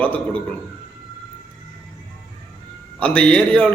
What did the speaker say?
பார்த்து கொடுக்கணும். அந்த ஏரியாவில்.